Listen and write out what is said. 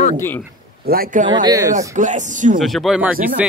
Working. Like there it is. So it's your boy Marky.